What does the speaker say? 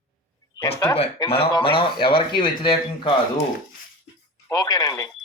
First point, మనం ఎవరికి వ్యతిరేకం కాదు. ఓకేనండి.